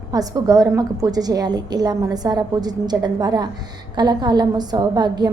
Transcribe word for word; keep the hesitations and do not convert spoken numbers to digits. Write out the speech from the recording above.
పసుపు గౌరమ్మకు పూజ చేయాలి. ఇలా మనసారా పూజించడం ద్వారా కలకాలము సౌభాగ్యం.